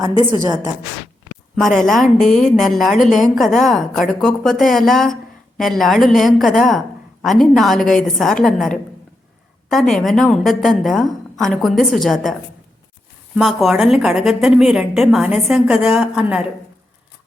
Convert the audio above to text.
అంది సుజాత. మరెలా అండి, నెల్లాళ్ళు లేం కదా, కడుక్కోకపోతే ఎలా, నెల్లాళ్ళు లేం కదా అని 4-5 సార్లు అన్నారు. తనేమైనా ఉండొద్దందా అనుకుంది సుజాత. మా కోడల్ని కడగద్దని మీరంటే మానేశాం కదా అన్నారు.